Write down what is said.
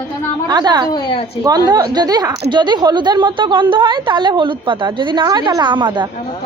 আদা গন্ধ যদি হলুদের মতো গন্ধ হয় তাহলে হলুদ পাতা, যদি না হয় তাহলে আম আদা।